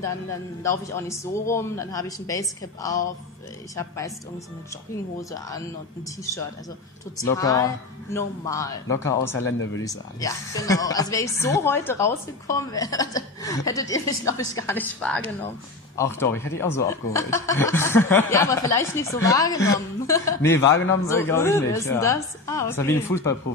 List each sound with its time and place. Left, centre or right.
0.7 s a woman's voice: centre
7.2 s a woman's voice: centre
9.4 s speech: left
9.8 s a woman's voice: centre